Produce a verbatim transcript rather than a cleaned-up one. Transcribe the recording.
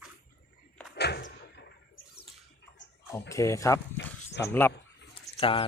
โอเคครับสำหรับ การ